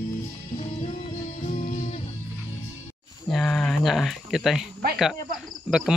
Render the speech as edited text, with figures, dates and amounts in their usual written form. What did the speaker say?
Nya nya kitai ka.